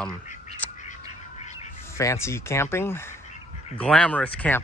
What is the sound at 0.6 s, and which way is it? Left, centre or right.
Bird, centre.